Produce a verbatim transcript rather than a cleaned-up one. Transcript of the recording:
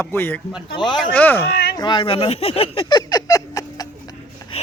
กูอีก เออก็ว่ากันนะ